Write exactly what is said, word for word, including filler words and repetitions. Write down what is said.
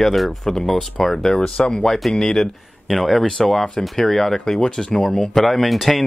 Together for the most part. There was some wiping needed, you know, every so often, periodically, which is normal. But I maintained